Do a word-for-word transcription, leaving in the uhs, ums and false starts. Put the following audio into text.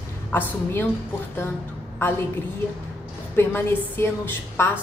Assumindo, portanto, a alegria por permanecer no espaço.